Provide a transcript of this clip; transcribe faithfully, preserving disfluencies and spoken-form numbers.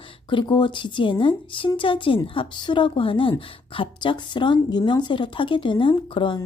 그리고 지지에는 신자진 합수라고 하는 갑작스런 유명세를 타게 되는 그런